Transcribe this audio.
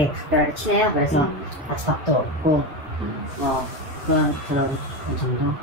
각별하게 친해요. 그래서 같이 밥도 먹고 뭐 그런 정도.